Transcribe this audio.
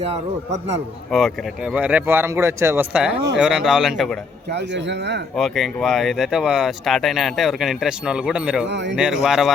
6 14. Okay, right. రేపు వారం కూడా వస్తాయా ఎవరైనా రావాలంటే కూడా? చాలు చేశానా. ఓకే, ఇంక ఇదైతే స్టార్ట్ అయినా అంటే ఎవరికైనా ఇంట్రెస్ట్ ఉన్న వాళ్ళు కూడా మీరు నేరుగా వారం.